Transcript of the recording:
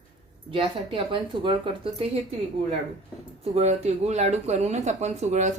ज्यासाठी आपण सुगळ करतो ते हे तिळगुळ लाडू. तिळगुळ लाडू करूनच आपण सुगळ.